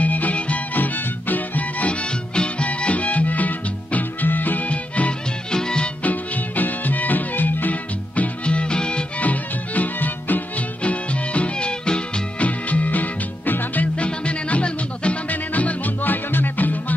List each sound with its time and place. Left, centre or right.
0.0 s music: left
2.3 s music: left
5.5 s music: centre
6.0 s music: left
8.2 s music: left
9.2 s music: left
10.8 s music: left